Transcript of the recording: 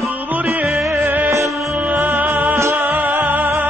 Puveriello.